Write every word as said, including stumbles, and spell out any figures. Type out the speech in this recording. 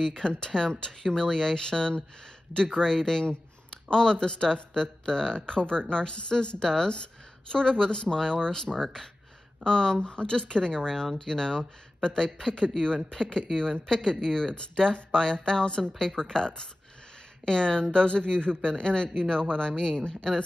Contempt, humiliation, degrading, all of the stuff that the covert narcissist does, sort of with a smile or a smirk. Um, I'm just kidding around, you know, but they pick at you and pick at you and pick at you. It's death by a thousand paper cuts. And those of you who've been in it, you know what I mean. And it's